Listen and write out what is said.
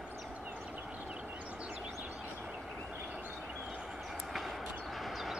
(no speech)